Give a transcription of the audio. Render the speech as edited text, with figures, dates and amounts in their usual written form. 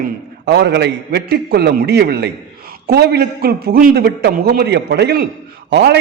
அவர்களை வெற்றி கொள்ள முடியவில்லை. கோவிலுக்குள் புகுந்துவிட்ட முகமதிய படைகள் ஆலய